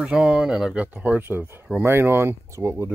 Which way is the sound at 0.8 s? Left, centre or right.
Right.